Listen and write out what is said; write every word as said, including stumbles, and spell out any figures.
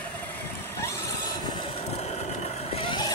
(no speech)